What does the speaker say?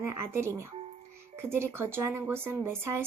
아들이며 그들이 거주하는 곳은 메사에.